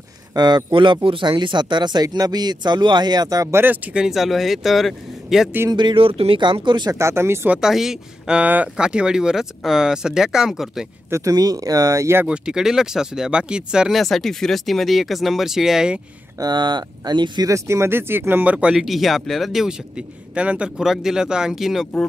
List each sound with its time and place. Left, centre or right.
0.3 s speech: right
2.0 s speech: right
3.5 s speech: right; by 5.5 s centre
5.7 s speech: right
6.9 s speech: right
7.6 s speech: centre
11.1 s speech: right
12.3 s speech: centre
14.0 s speech: centre
16.3 s speech: right
17.5 s speech: right; by 18.8 s centre
18.8 s speech: centre